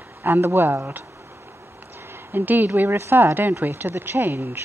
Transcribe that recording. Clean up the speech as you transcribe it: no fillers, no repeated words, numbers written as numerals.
and the world. Indeed, we refer, don't we, to the change.